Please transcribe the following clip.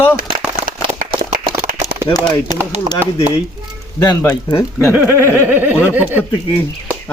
এ ভাই, তোমার ফুল আমি দেই। দেন ভাই। হ্যাঁ? দেন। ওনার পক্ষ থেকে।